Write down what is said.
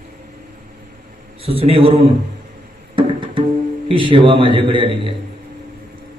सूचनेवरून ही सेवा माझ्याकडे आलेली आहे.